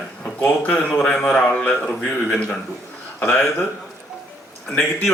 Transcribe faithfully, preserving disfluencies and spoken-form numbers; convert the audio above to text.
Coke എന്ന് പറയുന്ന ഒരാളുടെ റിവ്യൂ ഇവൻ കണ്ടു. അതായത് നെഗറ്റീവ്.